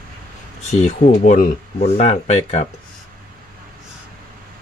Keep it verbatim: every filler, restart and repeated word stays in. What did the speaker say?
สี่คู่บนบนล่างไปกลับ